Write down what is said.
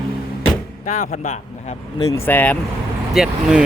9,000 บาทนะครับ170,000